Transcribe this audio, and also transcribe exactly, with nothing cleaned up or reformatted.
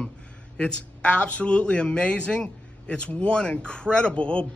It's absolutely amazing. It's one incredible.